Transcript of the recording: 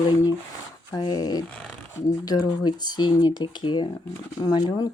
Дорогоцінні такі малюнки.